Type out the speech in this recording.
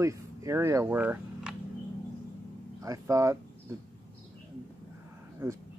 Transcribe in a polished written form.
Area where I thought that it was.